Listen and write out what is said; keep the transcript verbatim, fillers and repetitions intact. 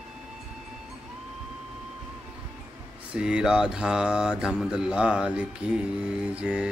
श्री राधा दामोदर लाल की जय।